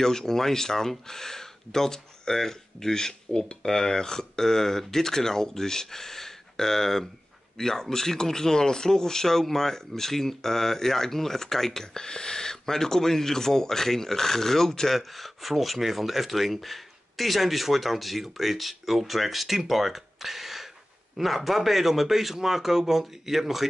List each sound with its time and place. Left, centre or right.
0.0 s speech: centre
14.9 s a man's voice: centre